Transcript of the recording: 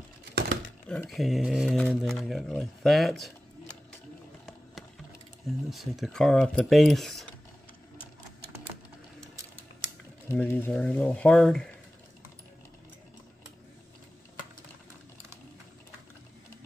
Okay, and then we got it like that. And let's take the car off the base. Some of these are a little hard.